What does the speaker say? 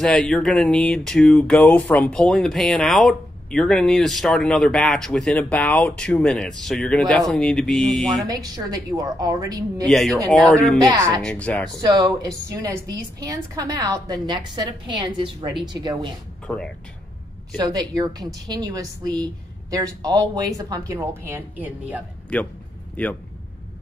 That you're going to need to go from pulling the pan out, you're going to need to start another batch within about 2 minutes. So you're going to definitely need to be... You want to make sure that you are already mixing Yeah, you're already mixing, batch. Exactly. So as soon as these pans come out, the next set of pans is ready to go in. Correct. So that you're continuously, there's always a pumpkin roll pan in the oven. Yep, yep.